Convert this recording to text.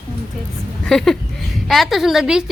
এত সুন্দর বৃষ্টি।